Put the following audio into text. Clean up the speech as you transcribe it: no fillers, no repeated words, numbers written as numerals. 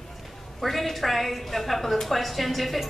We're going to try a couple of questions. If it